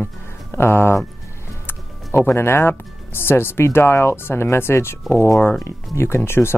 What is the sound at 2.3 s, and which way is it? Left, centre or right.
Speech, left.